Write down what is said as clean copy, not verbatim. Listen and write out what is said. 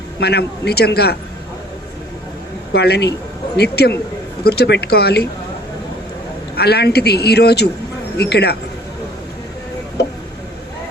మనం నిజంగా వాళ్ళని నిత్యం గుర్తుపెట్టుకోవాలి. అలాంటిది ఈరోజు ఇక్కడ.